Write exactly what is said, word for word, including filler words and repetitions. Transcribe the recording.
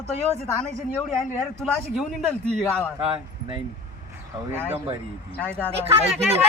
तो व्यवस्थित आणायची आणि एवढी आणली, अरे तुला अशी घेऊन इंडल ती गावात. काय नाही नाही. अहो, एकदम भारी आहे ती. काय दादा? मी खाते.